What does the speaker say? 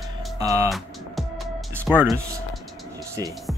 The squirters, you see.